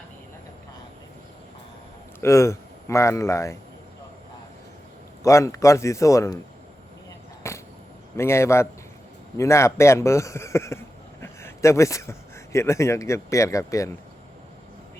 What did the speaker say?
เออ มานหลาย ก่อนสิโซน แม่ใหญ่ว่า อยู่หน้าแป้นเบอร์ จักไปเฮ็ดอิหยังจักแป้นคักแป้น